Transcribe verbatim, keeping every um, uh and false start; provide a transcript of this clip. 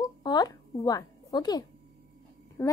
or one. Okay.